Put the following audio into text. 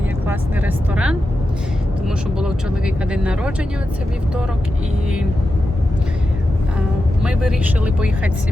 Є класний ресторан, тому що було в чоловіка день народження, оце вівторок, і ми вирішили поїхати.